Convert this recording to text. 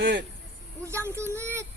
Ujang Cunit.